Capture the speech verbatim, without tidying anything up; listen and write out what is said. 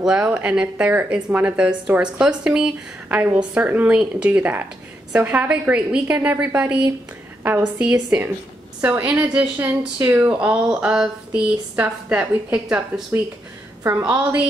Below, and if there is one of those stores close to me, I will certainly do that. So have a great weekend, everybody. I will see you soon. So in addition to all of the stuff that we picked up this week from Aldi,